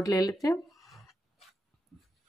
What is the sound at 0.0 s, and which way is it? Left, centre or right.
Speech, left.